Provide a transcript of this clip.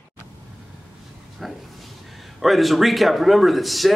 All right, as a recap, remember that